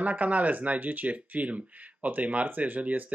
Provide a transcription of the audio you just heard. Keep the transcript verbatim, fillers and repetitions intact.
Na kanale znajdziecie film o tej marce, jeżeli jesteście.